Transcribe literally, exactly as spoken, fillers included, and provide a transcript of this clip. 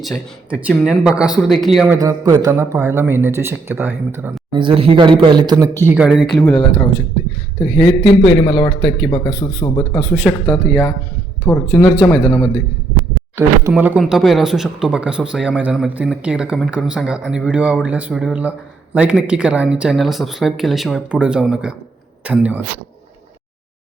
इच्छा आहे. तर चिमण्या आणि बकासूर देखील या मैदानात पळताना पाहायला मिळण्याची शक्यता आहे मित्रांनो. आणि जर ही गाडी पाहिली तर नक्की ही गाडी देखील गुलालात राहू शकते. तर हे तीन पैरे मला वाटत आहेत की बकासूर सोबत असू शकतात या फॉर्च्युनरच्या मैदानामध्ये. तर तुम्हाला कोणता पैरा असू शकतो बकासूरचा या मैदानामध्ये, ते नक्की एकदा कमेंट करून सांगा. आणि व्हिडिओ आवडल्यास व्हिडिओला लाईक नक्की करा आणि चॅनलला सबस्क्राईब केल्याशिवाय पुढे जाऊ नका. धन्यवाद.